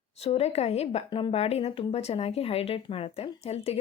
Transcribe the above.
ಸೋರೆಕಾಯಿ ನಮ್ಮ ಬಾಡಿನ ತುಂಬ ಚೆನ್ನಾಗಿ ಹೈಡ್ರೇಟ್ ಮಾಡುತ್ತೆ, ಹೆಲ್ತಿಗೆ.